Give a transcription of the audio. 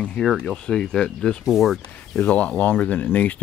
Here you'll see that this board is a lot longer than it needs to.